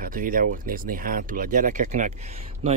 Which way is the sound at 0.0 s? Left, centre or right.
Right.